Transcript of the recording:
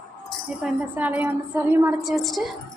இப்போ இந்த சேலையும் அந்த சேலையும் மடித்து வச்சுட்டு.